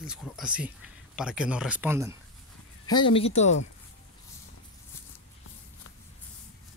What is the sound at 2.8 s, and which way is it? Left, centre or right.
Speech, centre.